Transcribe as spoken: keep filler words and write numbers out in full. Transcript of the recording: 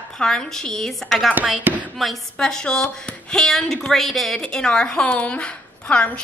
Parm cheese. I got my, my special hand grated in our home Parm cheese.